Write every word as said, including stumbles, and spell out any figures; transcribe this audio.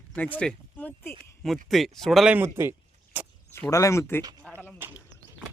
Next. முத்து. முத்து, சுடலை முத்து, சுடலை முத்து.